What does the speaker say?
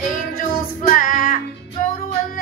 Angels fly. Go to a